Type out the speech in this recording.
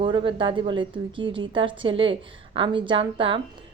গৌরবের দাদি বলে, তুই কি রীতার ছেলে? আমি জানতাম।